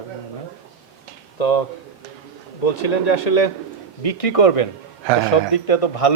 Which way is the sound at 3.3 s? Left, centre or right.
Left.